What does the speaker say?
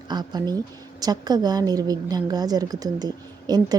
ఆ పని చక్కగా నిర్విఘ్నంగా జరుగుతుంది. ఎంత.